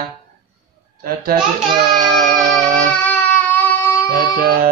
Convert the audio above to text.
Dadah, Dek Bos. Dadah.